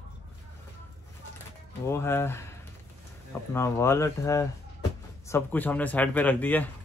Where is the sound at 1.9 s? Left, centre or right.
Centre.